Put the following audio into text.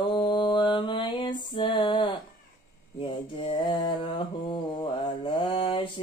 Wa ma yasha yaj'alhu ala.